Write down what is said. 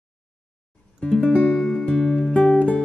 (no speech)